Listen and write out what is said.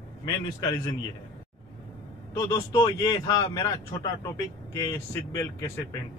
Main इसका reason ये है। तो दोस्तों ये था मेरा छोटा टॉपिक के सीट बेल्ट कैसे पहनते।